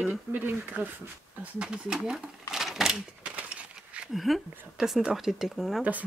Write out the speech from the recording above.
Mit den Griffen. Das sind diese hier. Das sind auch die dicken, ne? Das